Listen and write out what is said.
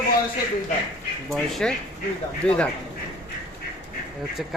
বয়সে দুই দাঁত। বয়সে দুই দাঁত। দুই দাঁত। এ হচ্ছে।